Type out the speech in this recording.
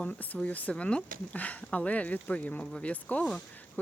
Свою сивину, але відповім обов'язково.